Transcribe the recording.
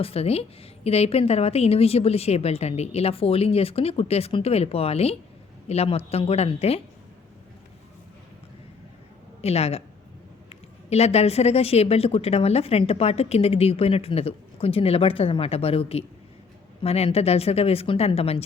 వస్తుంది. ఇది అయిపోయిన తర్వాత invisible shape belt అండి. ఇలా ఫోల్డింగ్ చేసుకుని కుట్టేసుకుంటూ వెళ్ళిపోవాలి. ఇలా మొత్తం కూడా అంతే. ఇలాగా ఇలా దళసరిగా షేప్ బెల్ట్ కుట్టడం వల్ల ఫ్రంట్ పార్ట్ కిందకి దిగిపోయినట్టు ఉండదు, కొంచెం నిలబడుతుంది అన్నమాట బరువుకి. మనం ఎంత దళసరిగా వేసుకుంటే అంత మంచిది.